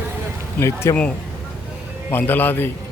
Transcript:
నిత్యము వందలాది.